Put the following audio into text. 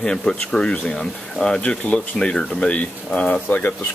Ahead and put screws in. It just looks neater to me. So I got the